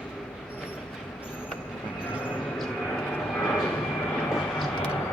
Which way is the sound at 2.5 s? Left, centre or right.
Centre.